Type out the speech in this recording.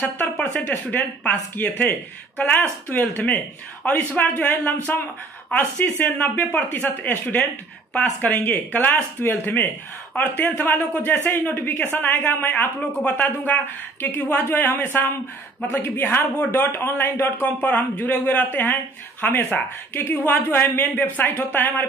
75% student पास किए थे class 12th में। और इस बार जो है लमसम 80 से 90% स्टूडेंट पास करेंगे क्लास 12th में। और 10th वालों को जैसे ही नोटिफिकेशन आएगा मैं आप लोगों को बता दूंगा, क्योंकि वह जो है हमेशा हम मतलब कि biharboard.online.com पर हम जुड़े हुए रहते हैं हमेशा, क्योंकि वह जो है मेन वेबसाइट होता है हमारे।